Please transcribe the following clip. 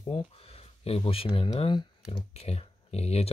여기 보시면은 이렇게 예전.